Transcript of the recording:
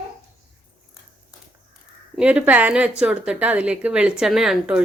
ഇനി ഒരു പാൻ വെച്ച് കൊടുത്തിട്ട് അതിലേക്ക് വെളിച്ചെണ്ണയാണ് കേട്ടോ.